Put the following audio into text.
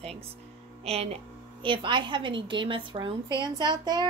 Things. And if I have any Game of Thrones fans out there,